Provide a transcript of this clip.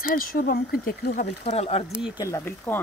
أسهل شوربة ممكن تاكلوها بالكرة الأرضية كلها بالكون.